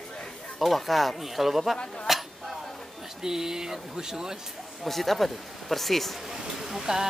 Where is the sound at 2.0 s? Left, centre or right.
Centre.